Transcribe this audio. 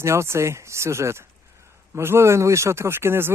Зняв цей сюжет. Можливо, він вийшов трошки незвичайно.